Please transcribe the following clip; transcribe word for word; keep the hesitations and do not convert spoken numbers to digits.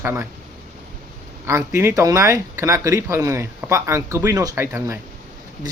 Sanai. Ang tini tongnai khna kwrwi phangnai hapa ang kwbui no sai thangnai.